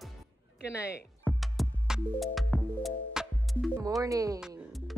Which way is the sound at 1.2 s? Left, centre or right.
Centre.